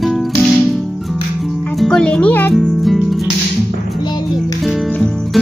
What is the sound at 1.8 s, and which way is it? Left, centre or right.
Speech, centre.